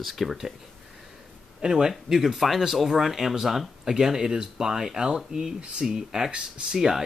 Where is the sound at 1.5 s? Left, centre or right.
Centre.